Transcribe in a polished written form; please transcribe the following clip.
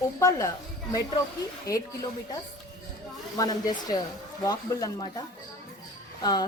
Uppal మెట్రోకి 8 kilometres, మనం just walkable అనమాట.